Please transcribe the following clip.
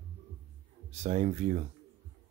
Same view.